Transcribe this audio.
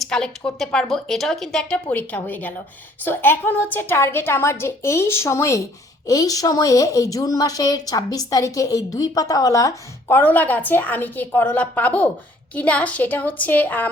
Collect করতে পারবো, এটাও কিন্তু একটা পরীক্ষা হয়ে গেল। সো এখন হচ্ছে টার্গেট আমার যে এই সময়ে এই জুন মাসের 26 তারিখে এই দুই পাতাওয়ালা করলা গাছে আমি কি করলা পাবো কিনা, সেটা হচ্ছে।